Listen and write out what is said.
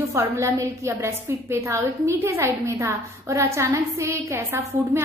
Formula milk या breast feed पे था वो एक मीठे साइड में था और अचानक से एक ऐसा फूड में।